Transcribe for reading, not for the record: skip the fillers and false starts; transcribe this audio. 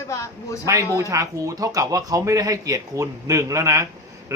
บูชา ไม่บูชาครูเท่ากับว่าเขาไม่ได้ให้เกียรติคุณหนึ่งแล้วนะ